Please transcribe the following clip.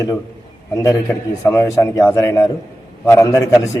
అందరూ ఇక్కడికి సమావేశానికి హాజరైనారు. వారందరూ కలిసి.